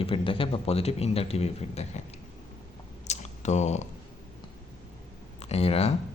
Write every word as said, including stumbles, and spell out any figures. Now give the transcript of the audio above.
Effect দেখায় বা positive inductive effect দেখায়। তো এরা।